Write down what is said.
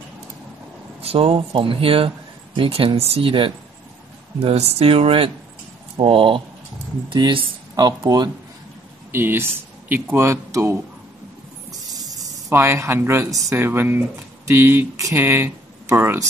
So from here we can see that the slew rate for this output is equal to 570 K per